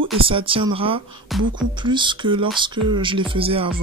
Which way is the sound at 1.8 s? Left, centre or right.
Centre.